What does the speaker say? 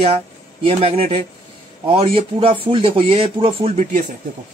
ये मैग्नेट है और ये पूरा फुल देखो, ये पूरा फुल BTS है देखो।